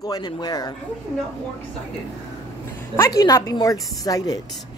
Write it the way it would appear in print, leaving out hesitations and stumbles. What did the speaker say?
Going and where? How are you not more excited? How can you not be more excited?